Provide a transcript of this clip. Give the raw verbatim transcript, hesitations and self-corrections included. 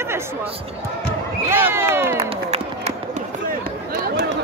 Weszło.